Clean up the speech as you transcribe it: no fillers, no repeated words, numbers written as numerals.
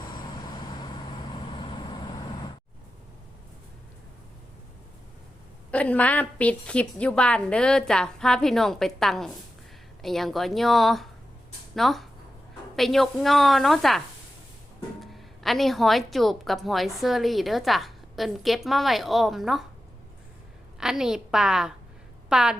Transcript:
เอิ้นมาปิดคลิปอยู่บ้านเด้อจ้ะพาพี่น้องไปตั้งอหยังก็ยอ เนาะ ไปยกงอเนาะจ้ะ อันนี้หอยจูบกับหอยเซอรี่เด้อจ้ะเอิ้นเก็บมาไว้ออมเนาะ อันนี้ปลา